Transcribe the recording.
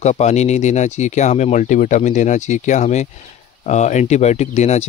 का पानी नहीं देना चाहिए, क्या हमें मल्टीविटामिन देना चाहिए, क्या हमें एंटीबायोटिक देना चाहिए।